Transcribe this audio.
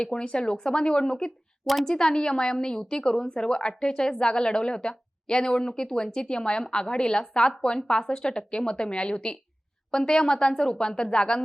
19च्या लोकसभा निवडणुकीत वंचित आणि एमआयएमने युती करून सर्व 48 जागा लढवल्या होत्या. या निवडणुकीत वंचित एमआयएम आघाडीला 7.65% मतं मिळाली होती, पण ते या मतांचं रूपांतर जागांमध्ये.